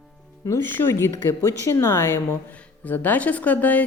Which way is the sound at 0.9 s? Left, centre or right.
Left.